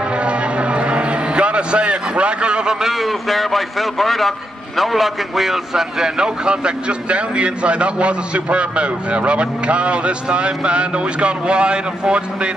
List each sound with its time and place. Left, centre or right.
0.2 s vehicle: right
2.8 s a man's voice: centre; by 12.2 s right